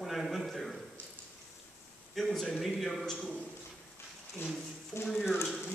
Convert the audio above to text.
When I went there, it was a mediocre school. In 4 years, we